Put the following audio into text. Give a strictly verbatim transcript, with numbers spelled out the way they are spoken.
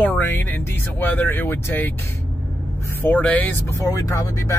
More rain and decent weather, it would take four days before we'd probably be back.